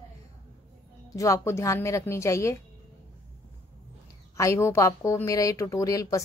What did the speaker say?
जो आपको ध्यान में रखनी चाहिए। I hope आपको मेरा ये ट्यूटोरियल पसंद।